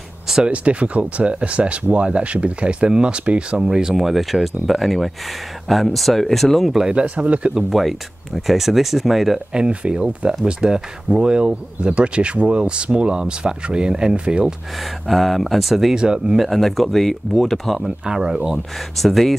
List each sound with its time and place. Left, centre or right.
0.5 s speech: right; by 6.7 s centre
6.7 s speech: centre
7.7 s speech: centre
9.5 s speech: centre
14.8 s speech: centre
15.9 s speech: centre
16.3 s speech: centre
17.8 s speech: centre
18.9 s speech: centre